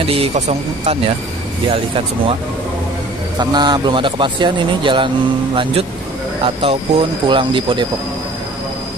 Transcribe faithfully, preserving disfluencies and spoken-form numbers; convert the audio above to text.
Dikosongkan ya, dialihkan semua karena belum ada kepastian ini jalan lanjut ataupun pulang di Depok.